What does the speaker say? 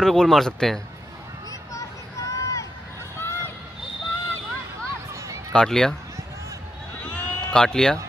पे गोल मार सकते हैं। काट लिया, काट लिया।